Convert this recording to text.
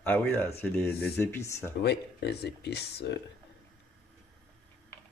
Ah oui, là, c'est les épices. Oui, les épices.